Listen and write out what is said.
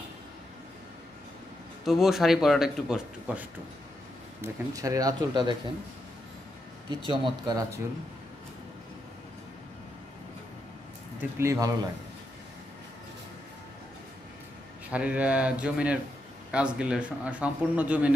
তবুও শাড়ি পরাটা একটু কষ্ট কষ্ট। দেখেন শাড়ির আঁচলটা দেখেন কি চমৎকার আঁচল, দেখলেই ভালো লাগে। শাড়ির জমিনের কাজগুলো সম্পূর্ণ জমিন।